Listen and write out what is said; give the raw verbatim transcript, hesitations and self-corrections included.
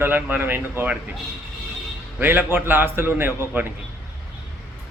మనం ఎన్నుకోబడితే వేల కోట్ల ఆస్తులు ఉన్నాయి ఒక్కొక్కనికి.